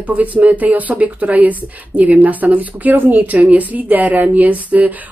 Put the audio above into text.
Powiedzmy tej osobie, która jest, nie wiem, na stanowisku kierowniczym, jest liderem, jest